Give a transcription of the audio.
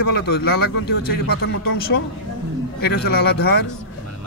বলো তো, লালা গ্রন্থি হচ্ছে এই যে পাতার মতো অংশ, এটা হচ্ছে লালাধার।